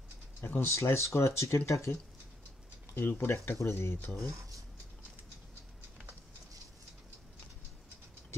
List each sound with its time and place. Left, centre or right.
0.4 s speech: left
0.7 s speech: left
3.1 s speech: left
3.5 s speech: left